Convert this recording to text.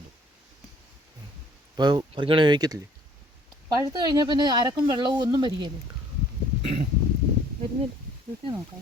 ഇപ്പോൾ പറിക്കണേ ചോദിക്കത്തില്ലേ? പഴുത്ത് കഴിഞ്ഞാൽ പിന്നെ അരക്കും വെള്ളവും ഒന്നും വരികയല്ലേ? വരുന്നില്ല. വീട്ടിൽ നോക്കാം.